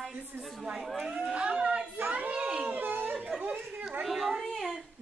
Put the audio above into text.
This is Whitey. Oh, how exciting! Come on in here, right Come on in.